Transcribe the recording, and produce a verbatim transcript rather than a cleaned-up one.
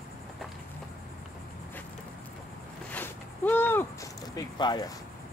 Woo! A big fire.